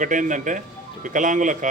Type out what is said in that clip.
ఒకటేంటంటే వికలాంగుల.